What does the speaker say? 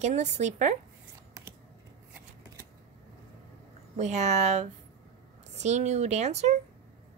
In the Sleeper. We have Sinu Dancer.